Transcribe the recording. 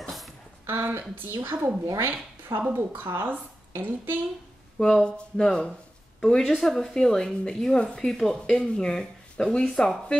Do you have a warrant? Probable cause? Anything? Well, no. But we just have a feeling that you have people in here that we saw.